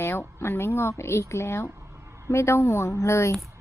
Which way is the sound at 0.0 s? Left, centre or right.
Left.